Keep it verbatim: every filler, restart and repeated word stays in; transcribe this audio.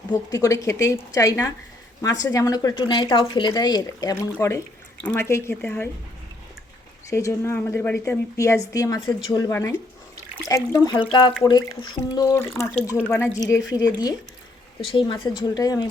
ভক্তি করে খেতেই চাই না। মাছটা যেমন করে একটু নেয় তাও ফেলে দেয়, এর এমন করে আমাকেই খেতে হয়। সেই জন্য আমাদের বাড়িতে আমি পেঁয়াজ দিয়ে মাছের ঝোল বানাই, একদম হালকা করে খুব সুন্দর মাছের ঝোল বানাই জিরে ফিরে দিয়ে। তো সেই মাছের ঝোলটাই আমি।